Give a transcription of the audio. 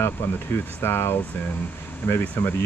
Up on the tooth styles and maybe some of the